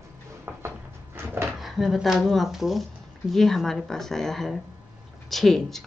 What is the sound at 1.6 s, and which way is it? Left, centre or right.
Speech, centre.